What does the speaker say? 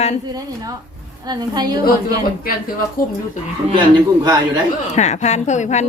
ซื้อได้นี่เนาะอันนั้นยังใครอยู่ เออถือว่าขอนแก่นถือว่าคุ้มอยู่ตรงนี้ ขอนแก่นยังคุ้มค่าอยู่ได้ 5,000เพิ่มอีกพัน